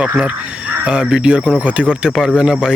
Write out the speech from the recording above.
আপনার ভিডিওর কোনো ক্ষতি করতে পারবে না বা।